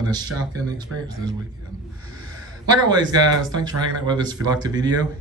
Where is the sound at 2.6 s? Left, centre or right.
Centre.